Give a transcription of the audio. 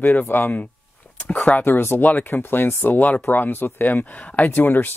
Bit of crap. There was a lot of complaints, a lot of problems with him. I do understand.